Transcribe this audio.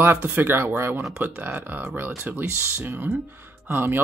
I'll have to figure out where I want to put that relatively soon. You